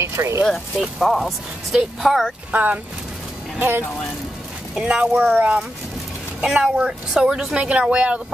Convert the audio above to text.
State Falls State Park. And now we're just making our way out of the park.